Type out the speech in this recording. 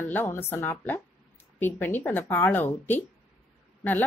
நல்லா ஒன்று சொன்னாப்பில் பீட் பண்ணி இப்போ அந்த பாலை ஊற்றி நல்லா.